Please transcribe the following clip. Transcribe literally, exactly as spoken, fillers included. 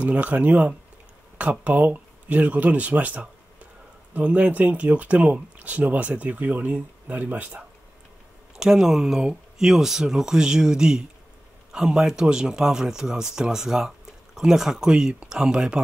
の中にはカッパを入れることにしました。どんなに天気良くても忍ばせていくようになりました。キヤノンのイオスろくじゅうディー販売当時のパンフレットが写ってますが、こんなかっこいい販売パン